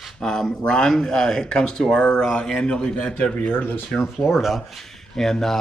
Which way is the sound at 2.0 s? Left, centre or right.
Left.